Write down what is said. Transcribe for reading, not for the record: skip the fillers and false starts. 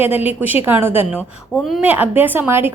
ಖುಷಿ ಕಾಣುವುದನ್ನು ಒಮ್ಮೆ ಅಭ್ಯಾಸ ಮಾಡಿ.